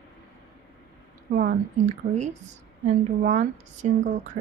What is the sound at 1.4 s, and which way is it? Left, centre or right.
Speech, right.